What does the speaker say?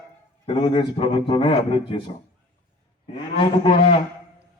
తెలుగుదేశం ప్రభుత్వమే అభివృద్ధి చేశాం. ఈ రోజు కూడా.